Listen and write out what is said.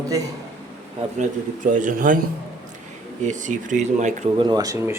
আপনার যদি প্রয়োজন হয় AC, fridge, micro oven, washing machine.